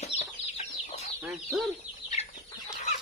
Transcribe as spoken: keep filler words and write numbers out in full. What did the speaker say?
Heh, dur.